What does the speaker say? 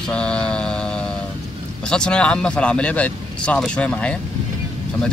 دخلت ثانوية عامة، فالعملية بقت صعبة شوية معايا، فما.